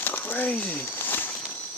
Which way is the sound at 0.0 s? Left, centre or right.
Left.